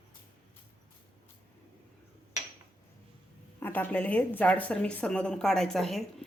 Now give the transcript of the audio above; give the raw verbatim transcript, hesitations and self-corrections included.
आता आपल्याला हे जाडसर मिक्सरमधून काढायचं आहे.